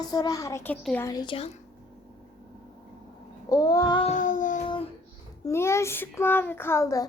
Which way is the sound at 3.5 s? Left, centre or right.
Centre.